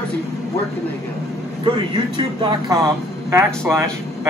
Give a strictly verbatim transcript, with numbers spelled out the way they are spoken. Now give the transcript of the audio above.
Where can they go? Go to youtube dot com backslash.